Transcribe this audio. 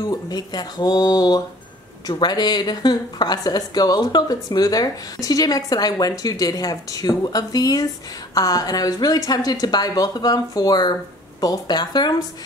Make that whole dreaded process go a little bit smoother. The TJMaxx that I went to did have two of these, and I was really tempted to buy both of them for both bathrooms.